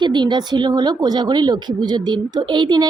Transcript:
দিনটা ছিল হলো কোজাগরী লক্ষ্মী পুজোর দিন। তো এই দিনে।